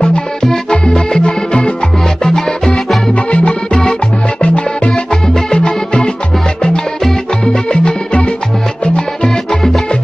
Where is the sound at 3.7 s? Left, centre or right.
Centre.